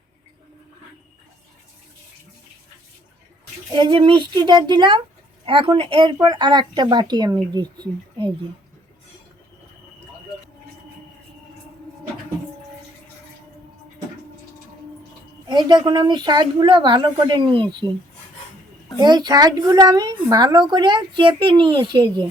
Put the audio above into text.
এই যে মিষ্টিটা দিলাম, এখন এরপর আর একটা বাটি আমি দিচ্ছি। এই যে এই দেখুন, আমি সাইডগুলো ভালো করে নিয়েছি। এই সাইডগুলো আমি ভালো করে চেপে নিয়েছি। এই যে।